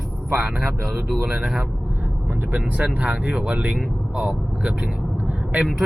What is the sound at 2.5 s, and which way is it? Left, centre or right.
Speech, right.